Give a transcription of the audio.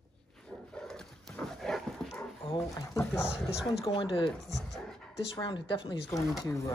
Oh, I think this one's going to, this round definitely is going to